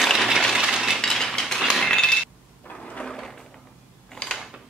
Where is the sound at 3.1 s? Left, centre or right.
Centre.